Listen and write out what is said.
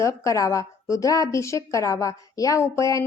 जप करावा, रुद्राभिषेक करावा. या उपायांनी.